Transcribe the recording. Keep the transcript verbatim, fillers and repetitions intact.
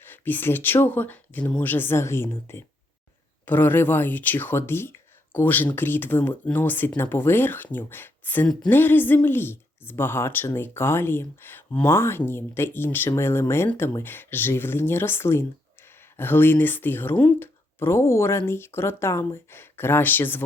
Після чого він може загинути. Прориваючи ходи, кожен кріт виносить на поверхню центнери землі, збагачений калієм, магнієм та іншими елементами живлення рослин. Глинистий ґрунт проораний кротами, краще.